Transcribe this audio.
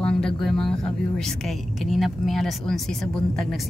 Ang dagway, mga ka-viewers, kay kanina pa may alas 11 sa buntag.